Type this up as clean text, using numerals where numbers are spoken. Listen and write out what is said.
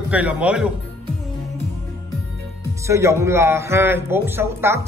Cực kỳ là mới luôn. Sử dụng là 2, 4, 6, 8.